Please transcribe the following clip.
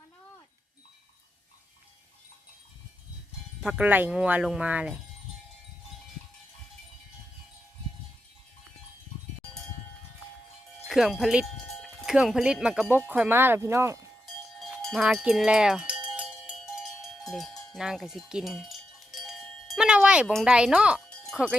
พักไล่งัวลงมาเลย เครื่องผลิตหมากกะบกข่อยมาแล้วพี่น้อง มากินแล้ว เด้ นางก็สิกิน มันเอาไว้บ่องใดเนาะ ข่อยก็